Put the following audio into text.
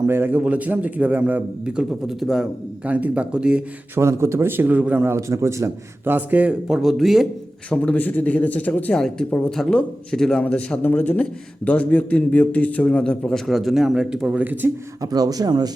আমরা এর আগেও বলেছিলাম যে কীভাবে আমরা বিকল্প পদ্ধতি বা গাণিতিক বাক্য দিয়ে সমাধান করতে পারি, সেগুলোর উপরে আমরা আলোচনা করেছিলাম। তো আজকে পর্ব 2-এ সম্পূর্ণ বিষয়টি দেখিয়ে দেওয়ার চেষ্টা করছি। আরেকটি পর্ব থাকলো, সেটি হলো আমাদের 7 নম্বরের জন্য 10 বিয়োগ 3 বিয়োগটি ছবির মাধ্যমে প্রকাশ করার জন্য আমরা একটি পর্ব রেখেছি। আপনারা অবশ্যই আমরা